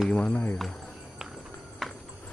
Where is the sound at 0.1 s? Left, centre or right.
Left.